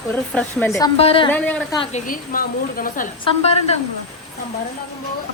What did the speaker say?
ഒരു റിഫ്രഷ്മെന്റ്. സംഭാരം. ഇതാണ് ഞങ്ങളുടെ കാക്കയ്ക്ക് മാമു കൊടുക്കണ സ്ഥലം. സംഭാരം ഉണ്ടാകുമ്പോ സംഭാരം ഉണ്ടാക്കുമ്പോ.